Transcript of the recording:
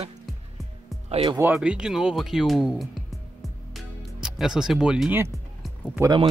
Aí eu vou abrir de novo aqui essa cebolinha. Vou pôr a